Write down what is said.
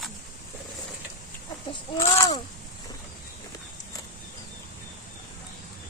Atasnya.